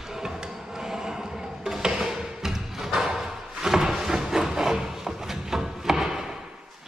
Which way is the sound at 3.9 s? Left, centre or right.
Centre.